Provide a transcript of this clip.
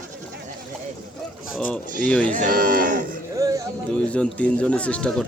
ও ই হয়ে যায়, দুইজন তিনজনের চেষ্টা করতে।